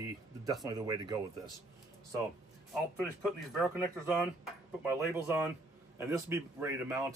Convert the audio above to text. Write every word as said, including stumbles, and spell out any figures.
Definitely the way to go with this. So I'll finish putting these barrel connectors on, put my labels on, and this will be ready to mount.